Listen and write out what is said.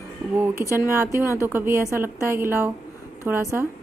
वो किचन में आती हूँ ना तो कभी ऐसा लगता है कि लाओ थोड़ा सा।